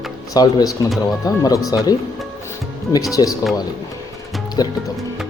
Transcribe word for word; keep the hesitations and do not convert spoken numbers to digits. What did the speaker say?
Salt వేసుకున్న తర్వాత మరొకసారి మిక్స్ చేసుకోవాలి గరిటెతో.